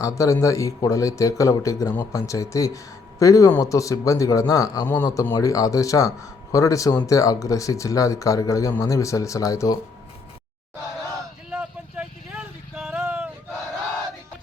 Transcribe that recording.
ಆದ್ದರಿಂದ ಈ ಕೂಡಲೇ ತೇಕಲವಟ್ಟಿ ಗ್ರಾಮ ಪಂಚಾಯಿತಿ ಪಿಡಿಒ ಮತ್ತು ಸಿಬ್ಬಂದಿಗಳನ್ನು ಅಮಾನತು ಮಾಡಿ ಆದೇಶ ಹೊರಡಿಸುವಂತೆ ಆಗ್ರಹಿಸಿ ಜಿಲ್ಲಾಧಿಕಾರಿಗಳಿಗೆ ಮನವಿ ಸಲ್ಲಿಸಲಾಯಿತು. ಜಿಲ್ಲಾ ಪಂಚಾಯಿತಿಗೆ ಹೇಳು ಧಿಕ್ಕಾರ.